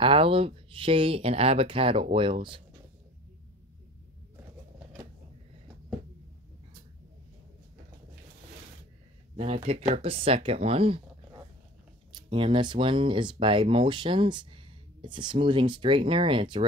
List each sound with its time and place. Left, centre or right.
0.0 s speech: right
9.4 s speech: right